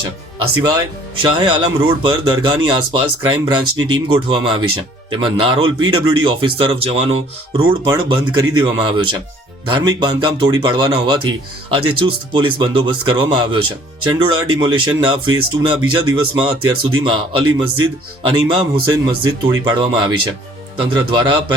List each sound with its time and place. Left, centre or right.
1.2 s speech: centre